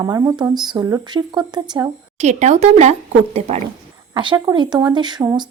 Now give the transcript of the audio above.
আমার মতন solo trip করতে চাও, সেটাও তোমরা করতে পারো। আশা করি তোমাদের সমস্ত।